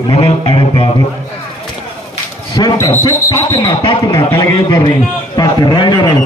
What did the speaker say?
முதல் அழைப்பாகும். சூப்பர் பாத்துமா பாத்துமா தலைகே போடுறீங்க பாத்து ரைடர்.